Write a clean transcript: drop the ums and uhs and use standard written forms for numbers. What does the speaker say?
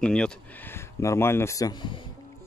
Нет, нормально все.